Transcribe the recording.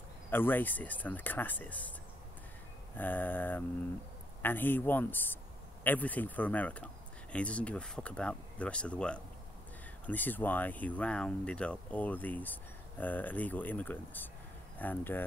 A racist and a classist. And he wants everything for America. And he doesn't give a fuck about the rest of the world. And this is why he rounded up all of these illegal immigrants and